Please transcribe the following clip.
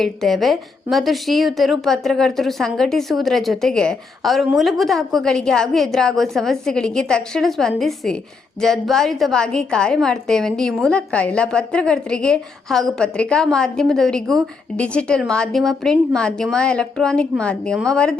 ಹೇಳ್ತೇವೆ ಮತ್ತು ಶ್ರೀಯುತರು ಪತ್ರಕರ್ತರು ಸಂಘಟಿಸುವುದರ ಜೊತೆಗೆ ಅವರ ಮೂಲಭೂತ ಹಕ್ಕುಗಳಿಗೆ ಹಾಗೂ ಎದುರಾಗುವ ಸಮಸ್ಯೆಗಳಿಗೆ ತಕ್ಷಣ ಸ್ಪಂದಿಸಿ ಜವಾಬ್ದಾರಿಯುತವಾಗಿ ಕಾರ್ಯ ಮಾಡ್ತೇವೆಂದು ಈ ಮೂಲಕ ಎಲ್ಲ ಪತ್ರಕರ್ತರಿಗೆ ಹಾಗೂ ಪತ್ರಿಕಾ ಮಾಧ್ಯಮದವರಿಗೂ, ಡಿಜಿಟಲ್ ಮಾಧ್ಯಮ, ಪ್ರಿಂಟ್ ಮಾಧ್ಯಮ, ಎಲೆಕ್ಟ್ರಾನಿಕ್ ಮಾಧ್ಯಮ ವರದಿ.